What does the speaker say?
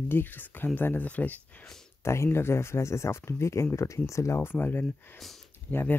Liegt. Es kann sein, dass er vielleicht dahin läuft oder vielleicht ist er auf dem Weg, irgendwie dorthin zu laufen, weil dann, ja, wäre.